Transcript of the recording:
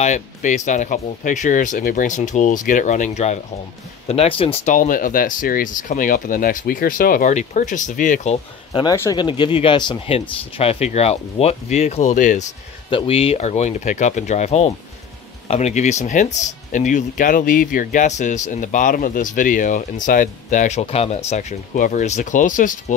It based on a couple of pictures, and we bring some tools, get it running, drive it home. The next installment of that series is coming up in the next week or so. I've already purchased the vehicle, and I'm actually going to give you guys some hints to try to figure out what vehicle it is that we are going to pick up and drive home. I'm going to give you some hints, and you got to leave your guesses in the bottom of this video inside the actual comment section. Whoever is the closest will